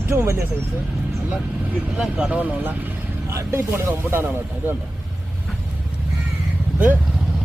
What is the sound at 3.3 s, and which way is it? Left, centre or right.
Speech, right.